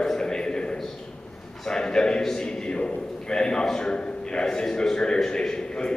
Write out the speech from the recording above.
Have made a difference. Signed, W.C. Deal, Commanding Officer, United States Coast Guard Air Station, Kodiak.